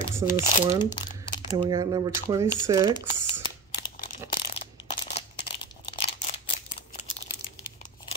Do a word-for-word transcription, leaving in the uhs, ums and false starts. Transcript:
In this one. And we got number twenty-six.